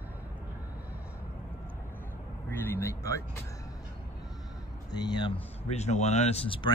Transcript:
Really neat boat. The original one owner, since brand.